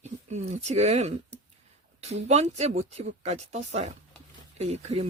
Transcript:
지금 두 번째 모티브까지 떴어요. 이 그림.